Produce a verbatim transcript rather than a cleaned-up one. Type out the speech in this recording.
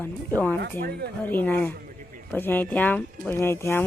જો આમથી આમ ફરીને આયા, પછી અહીંથી આમ, પછી અહીંથી આમ.